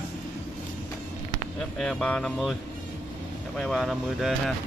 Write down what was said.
FE350, FE350D ha.